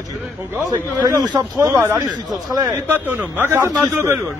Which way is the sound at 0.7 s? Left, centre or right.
Right.